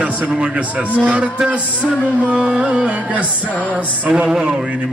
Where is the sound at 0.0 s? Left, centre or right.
Right.